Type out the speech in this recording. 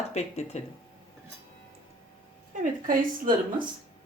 Bekletelim. Evet, kayısılarımız.